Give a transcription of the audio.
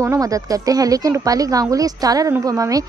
दोनों मदद करते हैं। लेकिन रूपाली गांगुली स्टारर अनुपमा में।